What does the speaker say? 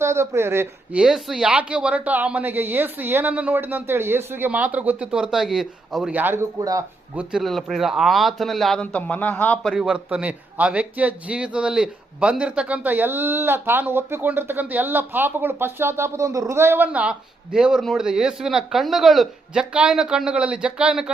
ಇದೆ ಪ್ರಿಯರೇ. ಯೇಸು ಯಾಕೆ ಹೊರಟ ಆ ಮನೆಗೆ, ಯೇಸು ಏನನ್ನು ನೋಡಿದಂತೇಳಿ ಯೇಸುಗೆ ಮಾತ್ರ ಗೊತ್ತಿತ್ತು ಹೊರತಾಗಿ ಅವ್ರಿಗೆ ಯಾರಿಗೂ ಕೂಡ ಗೊತ್ತಿರಲಿಲ್ಲ ಪ್ರಿಯರೇ. ಆತನಲ್ಲಿ ಆದಂಥ ಮನಃ ಪರಿವರ್ತನೆ, ಆ ವ್ಯಕ್ತಿಯ ಜೀವಿತದಲ್ಲಿ ಬಂದಿರತಕ್ಕಂಥ ಎಲ್ಲ, ತಾನು ಒಪ್ಪಿಕೊಂಡಿರ್ತಕ್ಕಂಥ ಎಲ್ಲ ಪಾಪಗಳು, ಪಶ್ಚಾತ್ತಾಪದ ಒಂದು ಹೃದಯವನ್ನು ದೇವರು ನೋಡಿದ. ಯೇಸುವಿನ ಕಣ್ಣುಗಳು ಜಕ್ಕಾಯನ ಕಣ್ಣುಗಳಲ್ಲಿ, ಜಕ್ಕಾಯನ.